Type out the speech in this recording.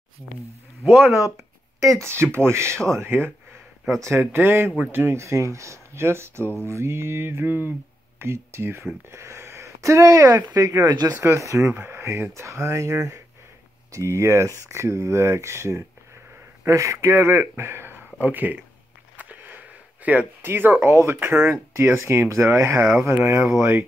What up? It's your boy Sean here. Now today we're doing things just a little bit different. Today I figured I'd just go through my entire DS collection. Let's get it. Okay. So yeah, these are all the current DS games that I have, and I have like